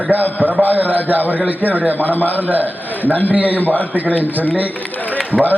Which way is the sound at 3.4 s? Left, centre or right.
Left.